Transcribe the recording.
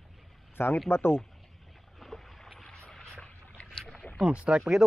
Sangit bato. Strike pa gid.